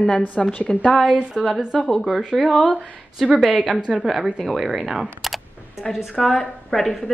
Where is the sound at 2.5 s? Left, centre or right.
Left.